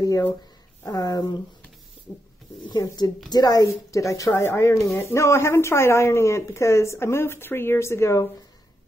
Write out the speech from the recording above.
Video. You know, did I try ironing it? No, I haven't tried ironing it because I moved 3 years ago.